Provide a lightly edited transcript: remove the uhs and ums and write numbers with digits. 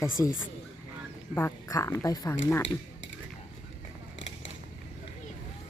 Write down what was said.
ก็สิ บักข้ามไปฝั่งนั้น